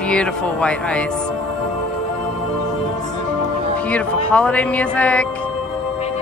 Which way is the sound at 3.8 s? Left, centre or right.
Centre.